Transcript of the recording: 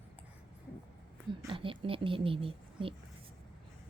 อันนี้ นี่ นี่ นี่ นี่